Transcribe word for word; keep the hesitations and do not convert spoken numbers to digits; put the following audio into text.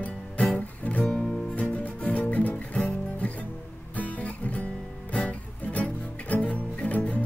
(no speech)